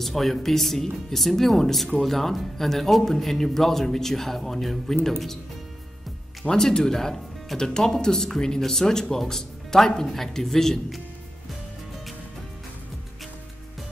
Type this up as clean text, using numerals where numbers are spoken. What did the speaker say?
Or your PC, you simply want to scroll down and then open any browser which you have on your Windows. Once you do that, at the top of the screen in the search box, type in Activision.